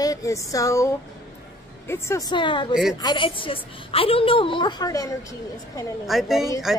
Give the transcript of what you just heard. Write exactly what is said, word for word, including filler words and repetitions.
It is so, it's so sad. It's, I, it's just, I don't know, more heart energy is kind of needed. I think, I